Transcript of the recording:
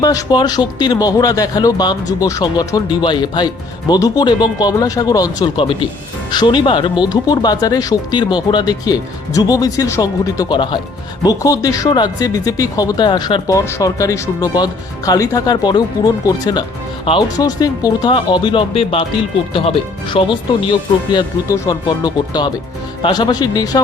মাস পর শক্তির মহড়া দেখালো বাম যুব সংগঠন ডিওয়াইএফআই মধুপুর এবং কমলাসাগর অঞ্চল কমিটি। শনিবার মধুপুর বাজারে শক্তির মহড়া দেখিয়ে যুব মিছিল সংঘটিত করা হয়। মুখ্য উদ্দেশ্য, রাজ্যে বিজেপি ক্ষমতায় আসার পর সরকারি শূন্যপদ খালি থাকার পরেও পূরণ করছে না। আউটসোর্সিং প্রথা অবিলম্বে বাতিল করতে হবে, সমস্ত নিয়োগ প্রক্রিয়া দ্রুত সম্পন্ন করতে হবে। পাশাপাশি নেশা।